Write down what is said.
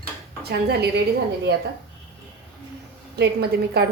छान झाली, रेडी झालेली आहे. आता प्लेटमध्ये मी काढून.